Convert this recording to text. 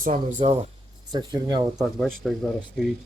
Саме взяла ця херня отак, бачите, як зараз стоїть.